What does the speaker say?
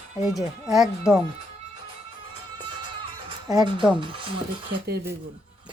এই যে একদম একদম আমাদের ক্ষেতের বেগুন।